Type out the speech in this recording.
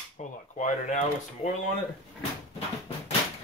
A whole lot quieter now with some oil on it.